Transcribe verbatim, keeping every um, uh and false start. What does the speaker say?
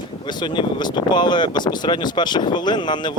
Ви сьогодні виступали безпосередньо з перших хвилин на.